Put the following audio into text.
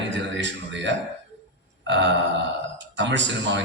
ஜெனரேஷனுடைய தமிழ் சினிமாவின்.